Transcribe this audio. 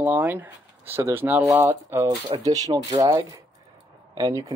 Line, so there's not a lot of additional drag, and you can